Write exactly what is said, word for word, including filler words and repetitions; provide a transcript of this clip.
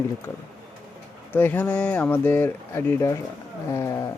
Click করব। তো এখানে আমাদের অ্যাডিডাস।